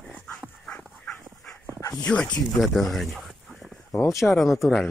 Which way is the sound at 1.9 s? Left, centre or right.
Centre.